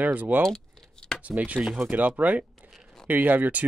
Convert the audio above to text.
There as well. So make sure you hook it up right. Here you have your two